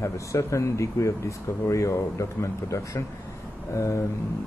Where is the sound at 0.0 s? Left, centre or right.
Left.